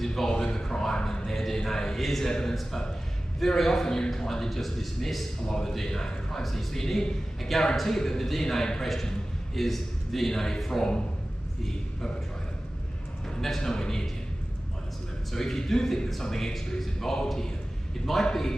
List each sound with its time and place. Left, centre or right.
0.0 s a man's voice: centre
0.3 s a sound: centre
2.0 s a man's voice: centre
2.2 s a man's voice: centre
13.6 s a man's voice: centre
15.3 s a man's voice: centre